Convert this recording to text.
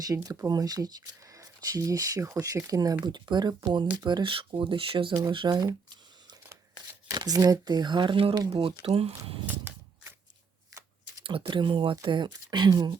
Допоможіть, чи є ще хоч які-небудь перепони, перешкоди, що заважає знайти гарну роботу, отримувати.